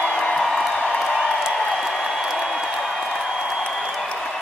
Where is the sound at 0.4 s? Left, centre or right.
Centre.